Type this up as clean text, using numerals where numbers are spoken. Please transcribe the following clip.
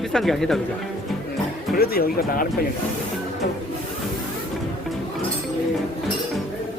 비싼 게 아니다, 그죠? 네. 그래도 여기가 나가는 편이야.